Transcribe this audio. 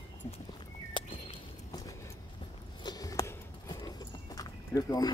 Creo que vamos.